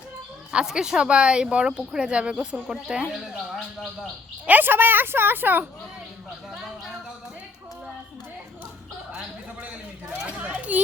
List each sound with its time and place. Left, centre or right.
0.5 s speech: centre
4.4 s a woman's voice: right
6.5 s speech: centre
10.2 s speech: centre